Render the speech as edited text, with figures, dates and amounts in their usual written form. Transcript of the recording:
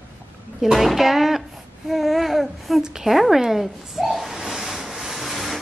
You like it? It's carrots.